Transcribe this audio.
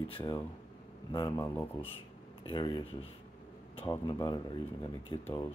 Retail. None of my local areas is talking about it or even going to get those.